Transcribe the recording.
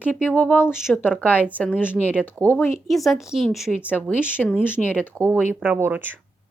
Півовал, що торкається нижньої рядкової і закінчується вище нижньої рядкової праворуч.